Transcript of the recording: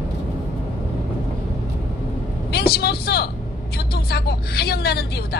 맹심 없어. 교통사고 하역 나는 데우다.